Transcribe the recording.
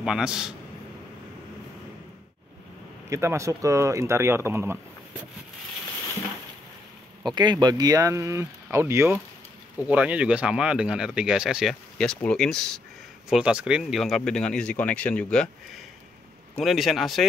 Panas. Kita masuk ke interior teman-teman. Oke, bagian audio ukurannya juga sama dengan R3SS ya. Ya 10 inch full touchscreen, dilengkapi dengan easy connection juga. Kemudian desain AC.